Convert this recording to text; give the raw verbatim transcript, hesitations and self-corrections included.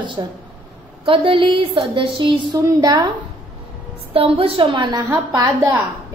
કદલી સદશી સુંડા સ્તંભ સમાનાહ પાદા.